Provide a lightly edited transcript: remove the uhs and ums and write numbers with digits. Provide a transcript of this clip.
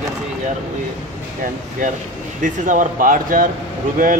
You can see here, we can here. This is our Berger Ruby.